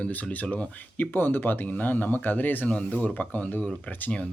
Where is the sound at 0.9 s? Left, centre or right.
Left.